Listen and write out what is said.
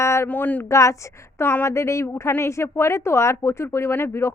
মন গাছ তো আমাদের এই উঠানে এসে পড়ে তো আর প্রচুর পরিমাণে বিরক্ত।